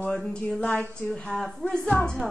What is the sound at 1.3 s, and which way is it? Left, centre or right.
Speech, centre.